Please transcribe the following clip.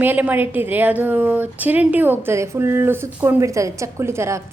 ಮೇಲೆ ಮಾಡಿಟ್ಟಿದ್ರೆ ಅದು ಚಿರಂಟಿ ಹೋಗ್ತದೆ, ಫುಲ್ಲು ಸುತ್ಕೊಂಡು ಬಿಡ್ತದೆ, ಚಕ್ಕುಲಿ ಥರ ಆಗ್ತದೆ.